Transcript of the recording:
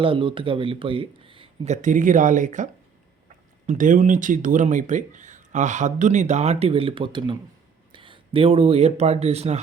లోతుగా వెళ్ళిపోయి ఇంకా తిరిగి రాలేక దేవుని నుంచి దూరం అయిపోయి ఆ హద్దుని దాటి వెళ్ళిపోతున్నాం. దేవుడు ఏర్పాటు చేసిన.